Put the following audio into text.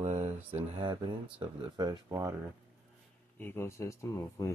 As inhabitants of the freshwater ecosystem of which.